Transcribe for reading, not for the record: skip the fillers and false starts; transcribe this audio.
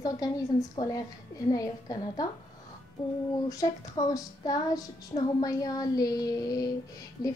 Organismes scolaires هنايا في كندا، و chaque tranche d'âge شنو هما les.